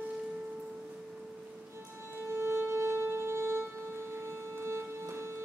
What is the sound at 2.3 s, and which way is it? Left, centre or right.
Violin, right.